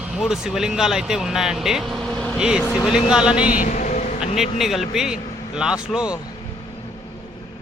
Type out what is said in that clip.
3 శివలింగాలు అయితే ఉన్నాయండి. ఈ శివలింగాలని అన్నిటినీ కలిపి లాస్ట్లో.